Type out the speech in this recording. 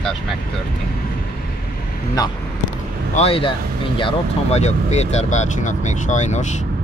Megtörtént. Na, ajde, mindjárt otthon vagyok, Péter bácsinak még sajnos.